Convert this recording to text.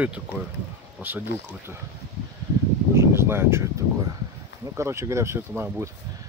Это такое? Посадил какой-то. Даже не знаю, что это такое. Ну, короче говоря, все это надо будет.